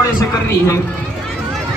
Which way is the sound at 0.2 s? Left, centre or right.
Left.